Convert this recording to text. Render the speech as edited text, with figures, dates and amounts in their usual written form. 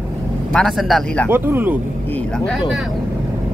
Mana sendal hilang? Foto dulu. Hilang. Foto.